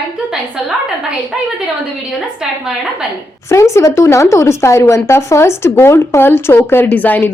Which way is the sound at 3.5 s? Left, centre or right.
Left.